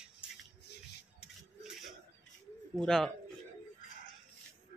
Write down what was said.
पूरा।